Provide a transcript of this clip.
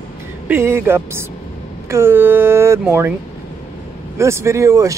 Big ups. Good morning. This video is